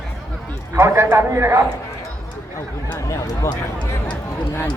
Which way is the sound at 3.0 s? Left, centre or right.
Left.